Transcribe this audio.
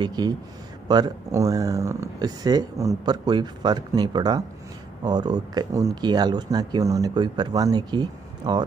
की, पर इससे उन पर कोई फ़र्क नहीं पड़ा और उनकी आलोचना की उन्होंने कोई परवाह नहीं की और।